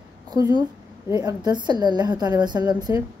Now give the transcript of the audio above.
हुजूर अक़दस सल्लल्लाहु अलैहि वसल्लम से।